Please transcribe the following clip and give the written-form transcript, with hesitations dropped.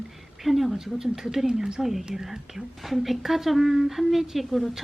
편이어가지고 좀 두드리면서 얘기를 할게요. 좀 백화점 판매직으로.